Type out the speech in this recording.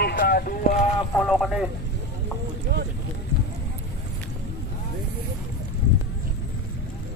Sisa 20 menit.